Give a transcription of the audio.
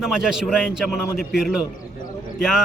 माझ्या शिवरायांच्या मनामध्ये पेरलं त्या.